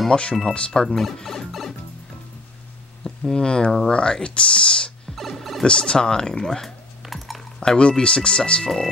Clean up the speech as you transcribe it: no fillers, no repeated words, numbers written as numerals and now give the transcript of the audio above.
Mushroom House, pardon me. Alright. This time, I will be successful.